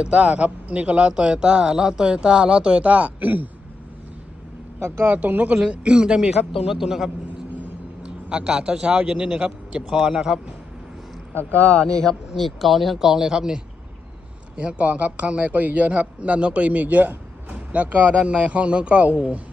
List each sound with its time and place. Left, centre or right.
0.0 s a man's voice: right
1.1 s speech: centre; by 3.4 s right
5.0 s a man's voice: right
5.7 s speech: right
6.7 s a man's voice: centre
8.3 s speech: right
9.8 s a man's voice: centre
11.9 s speech: centre
12.4 s speech: centre
13.1 s a man's voice: centre
14.6 s a man's voice: right